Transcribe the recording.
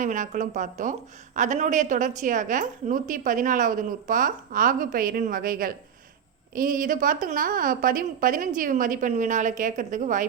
வினாக்களும் பார்த்தோம். அதனுடைய தொடர்ச்சியாக 114வது நூற்பா ஆகு பயிரின் வகைகள். இது பார்த்தோங்கன்னா 15 மதிப்பெண் வினாவில் கேட்கறதுக்கு வாய்ப்பு.